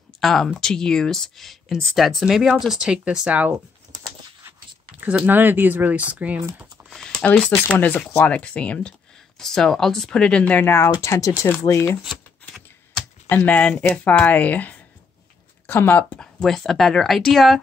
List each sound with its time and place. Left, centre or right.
0.2 s speech: centre
2.8 s speech: centre
5.2 s speech: right
6.8 s a sound: right
7.2 s speech: left
8.2 s speech: centre
10.7 s speech: left
11.1 s speech: left
13.3 s speech: left
16.2 s speech: centre